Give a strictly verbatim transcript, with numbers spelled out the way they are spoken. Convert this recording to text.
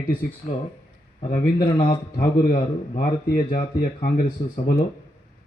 Eighty సిక్స్లో రవీంద్రనాథ్ ఠాగూర్ గారు భారతీయ జాతీయ కాంగ్రెస్ సభలో.